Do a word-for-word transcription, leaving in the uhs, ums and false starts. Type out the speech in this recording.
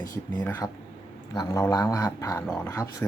ในคลิปนี้นะครับ หลังเราล้างรหัสผ่านออกนะครับ